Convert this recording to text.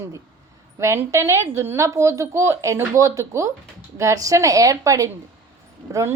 వెంటనే దున్నపోతుకు ఎనుబోతుకు ఘర్షణ ఏర్పడింది.